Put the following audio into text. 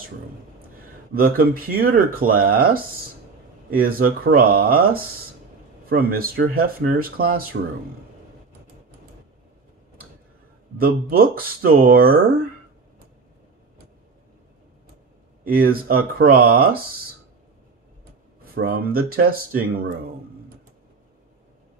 The computer class is across from Mr. Hefner's classroom. The bookstore is across from the testing room.